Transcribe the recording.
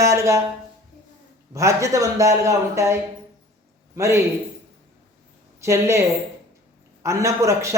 బాధ్యత బంధాలుగా ఉంటాయి. మరి చెల్లె అన్నకు రక్ష.